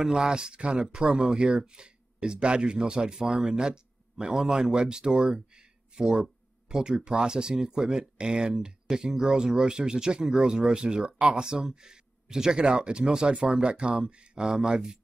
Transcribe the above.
One last kind of promo here is Badger's Millside Farm, and that's my online web store for poultry processing equipment and chicken grills and roasters. The chicken grills and roasters are awesome. So check it out. It's millsidefarm.com. I've